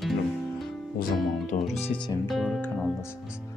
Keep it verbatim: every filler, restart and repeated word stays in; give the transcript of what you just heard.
O zaman doğru seçim, doğru kanaldasınız.